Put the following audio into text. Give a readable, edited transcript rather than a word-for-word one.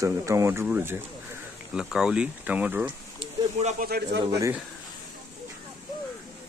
टमाटर पो रहेछ। ल काउली टमाटर यतापट्टि।